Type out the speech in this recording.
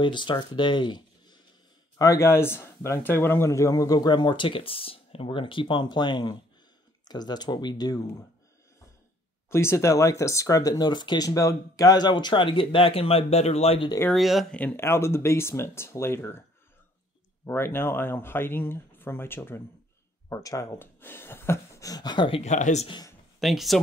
Way to start the day. All right, guys, but I can tell you what I'm going to do. I'm going to go grab more tickets, and we're going to keep on playing because that's what we do. Please hit that like, that subscribe, that notification bell. Guys, I will try to get back in my better lighted area and out of the basement later. Right now, I am hiding from my children or child. All right, guys. Thank you so much.